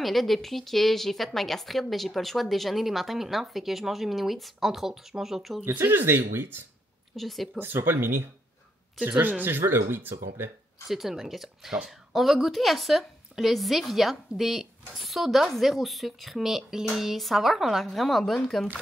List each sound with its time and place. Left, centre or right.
0.0 s speech: centre
5.9 s speech: right
7.2 s speech: centre
7.5 s speech: right
9.2 s speech: right
10.9 s speech: centre